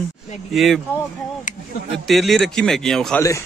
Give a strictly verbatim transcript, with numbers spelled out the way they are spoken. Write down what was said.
ये तेरे लिए रखी मैगी है, वो खा ले।